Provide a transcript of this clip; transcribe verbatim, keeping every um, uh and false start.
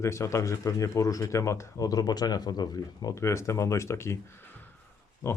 Będę chciał także pewnie poruszyć temat odrobaczania hodowli, bo tu jest temat dość taki, no,